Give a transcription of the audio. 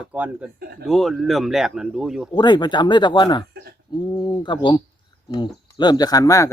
ก่อนก็ดูเริ่มแรกนั่นดูอยู่ โอ้ได้ประจำเลยแต่ก่อนน่ะ ครับผม เริ่มจะขันมาก